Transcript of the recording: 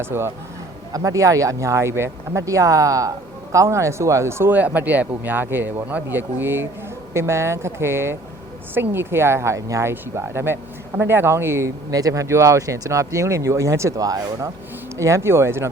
ဆိုတော့အမှတ်တရတွေကအများကြီးပဲ။အမှတ်တရကောင်းတာလည်းဆိုးရတယ်ဆိုးရဲ့အမှတ်တရပိုများခဲ့တယ်ပေါ့နော်ဒီရိုက်ကူးရေးပင်ပန်းခက်ခဲစိတ်ညစ်ခဲ့ရတဲ့ဟာတွေအများကြီးရှိပါတယ်ဒါပေမဲ့အမှတ်တရကောင်းတွေနဲ့ဂျပန်ပြောရအောင်ရှင်ကျွန်တော်ပြင်ဦးလွင်မျိုးအရမ်းချစ်သွားတယ်ပေါ့နော်အရမ်းပျော်တယ်ကျွန်တော်။